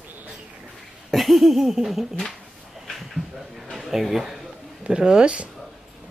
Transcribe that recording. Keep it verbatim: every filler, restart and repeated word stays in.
Oke. Terus.